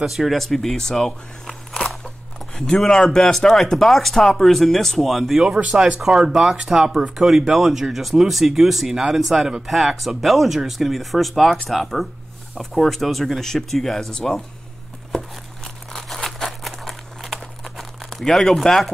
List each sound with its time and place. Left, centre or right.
0.0 s speech: centre
15.1 s crumpling: centre